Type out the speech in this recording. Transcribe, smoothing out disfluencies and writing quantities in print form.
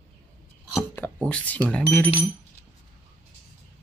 Tak pusing lah bearing ni.